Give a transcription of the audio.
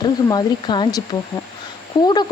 மாதிரி காஞ்சி போகும். கூட.